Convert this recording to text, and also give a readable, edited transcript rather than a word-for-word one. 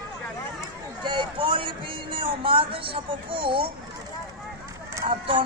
Και οι υπόλοιποι είναι ομάδες από πού; Από τον